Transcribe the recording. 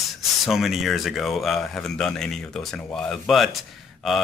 So many years ago. I haven't done any of those in a while, but.